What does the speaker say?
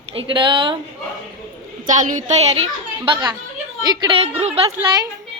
इकडं चालू आहे तयारी बघा. इकडे ग्रुप बसलाय.